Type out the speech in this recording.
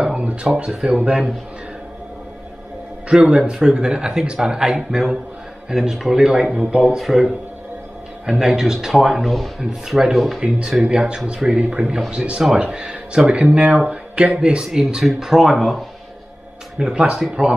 On the top to fill them, drill them through with an, I think it's about an 8mm, and then just put a little 8mm bolt through, and they just tighten up and thread up into the actual 3D print the opposite side. So we can now get this into primer, in a plastic primer.